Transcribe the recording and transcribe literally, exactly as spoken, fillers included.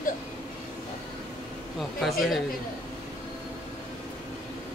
的。哦，还是黑的。